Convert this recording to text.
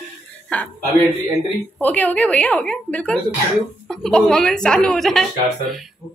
हाँ। अभी एंट्री। हो गया, हो गया भैया, हो गया बिल्कुल। परफॉर्मेंस चालू हो जाए। नमस्कार सर।